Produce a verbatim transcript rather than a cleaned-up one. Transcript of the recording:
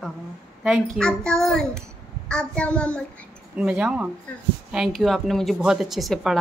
Thank you. अब मैं जाऊँ? Thank you, आपने मुझे बहुत अच्छे से पढ़ा।